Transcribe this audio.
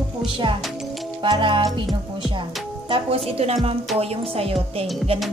Po siya, para pino po siya. Tapos ito naman po yung sayote. Ganun.